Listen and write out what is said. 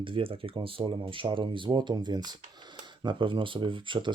Dwie takie konsole, mam szarą i złotą, więc na pewno sobie przetestuję.